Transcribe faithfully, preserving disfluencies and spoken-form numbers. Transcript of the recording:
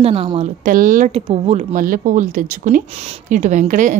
నామాలు, తెల్లటి పువ్వులు, మల్లె పువ్వులు తెచ్చుకుని ఇటు వెంకటే.